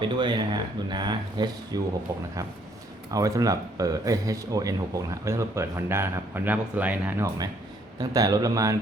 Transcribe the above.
ไปด้วยนะฮะดูนะ HU66 นะครับ เอาไว้สำหรับเปิด เอ้ย HON66 นะฮะไว้สำหรับเปิด Honda นะครับ Honda พวกสไลด์นะฮะนึกออกไหมตั้งแต่รถประมาณ